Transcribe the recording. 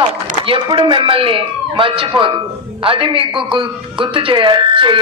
ఎప్పుడు మిమ్మల్ని మర్చిపోదు. అది మీకు గుర్తు చేయాలి.